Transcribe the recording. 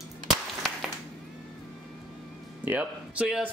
Yep. So yeah, that's